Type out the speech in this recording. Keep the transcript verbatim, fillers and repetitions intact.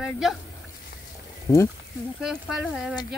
Ver yo. ¿Mm? Aquellos palos de ver yo.